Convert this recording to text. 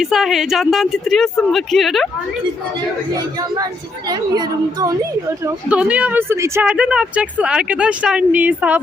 Nisa, heyecandan titriyorsun bakıyorum. Heyecandan titremiyorum, donuyorum. Donuyor musun? İçeride ne yapacaksın arkadaşlar Nisa?